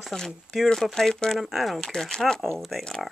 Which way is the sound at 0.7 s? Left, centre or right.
Centre.